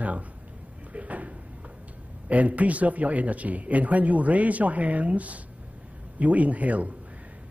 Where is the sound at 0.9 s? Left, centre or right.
Right.